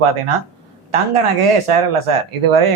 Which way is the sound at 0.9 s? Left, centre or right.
Right.